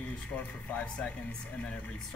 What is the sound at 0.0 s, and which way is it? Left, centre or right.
Speech, left.